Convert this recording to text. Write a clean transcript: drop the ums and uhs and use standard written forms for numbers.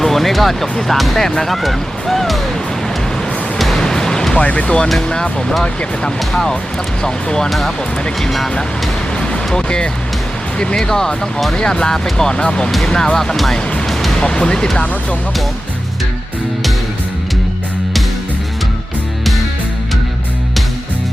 วันนี้ก็จบที่ 3 แต้มนะครับผม ปล่อยไปตัวหนึ่งนะครับผมแล้วก็เก็บไปทำกับข้าวสัก2ตัวนะครับผมไม่ได้กินนานแล้ว โอเค คลิปนี้ก็ต้องขออนุญาตลาไปก่อนนะครับผมคลิปหน้าว่ากันใหม่ ขอบคุณที่ติดตามรับชมครับผม